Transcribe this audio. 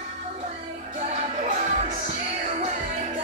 Wake up, won't you wake